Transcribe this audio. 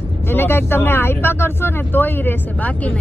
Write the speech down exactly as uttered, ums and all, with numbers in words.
એને કંઈક તમે આપ્યા કરશો ને તોય રહેશે, બાકી નહીં.